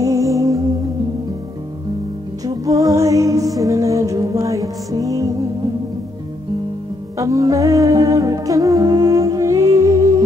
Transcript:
Two boys in an Andrew Wyeth scene, American dream.